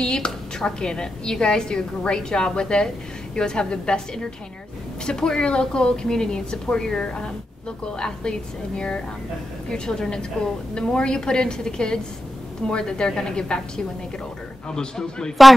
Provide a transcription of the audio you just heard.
Keep trucking. You guys do a great job with it. You always have the best entertainers. Support your local community and support your local athletes and your children in school. The more you put into the kids, the more that they're going to give back to you when they get older. Fly.